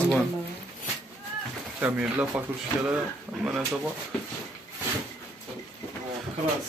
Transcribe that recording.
Bor. Kamerlar, покрышка lar, hamma narsa bor. Klass.